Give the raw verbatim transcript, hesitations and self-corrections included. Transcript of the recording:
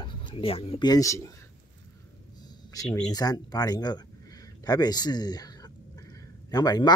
两边形，信零三八零二，台北市两百零八。